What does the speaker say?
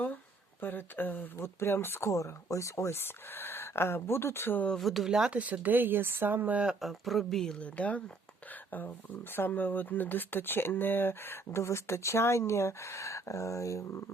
Перед, от прям скоро, ось-ось, будуть видивлятися, де є саме пробіли, да? Саме от недовистачання.